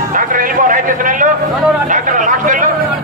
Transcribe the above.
Doctor elbow right వెళ్ళు, doctor last వెళ్ళు.